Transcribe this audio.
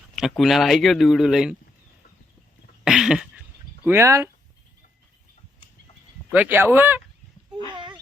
આ કુનાલ આવી ગયો દૂડું લઈને. કુનાલ, કોઈ કેવું હે?